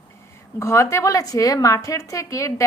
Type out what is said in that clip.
ঘতে বলেছে মাঠের থেকে।